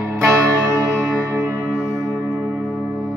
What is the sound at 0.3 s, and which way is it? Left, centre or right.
Music, right.